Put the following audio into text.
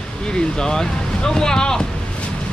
依林早安。中午好。